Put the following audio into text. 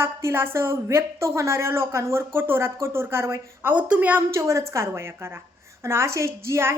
लागतील असं व्यक्त होणाऱ्या लोकांवर कठोरात कठोर कारवाई. अहो, तुम्ही आमच्यावरच कारवाया करा आणि असे जी आहे.